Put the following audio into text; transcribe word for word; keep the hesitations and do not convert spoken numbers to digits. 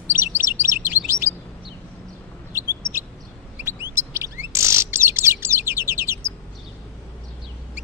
(no speech)